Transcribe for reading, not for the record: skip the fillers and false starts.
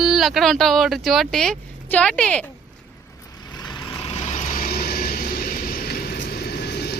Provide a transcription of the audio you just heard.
ಆ ಕಡೆ ಹೊಂಟಾವ ನೋಡ್ರಿ ಚೋಟಿ ಚೋಟಿ.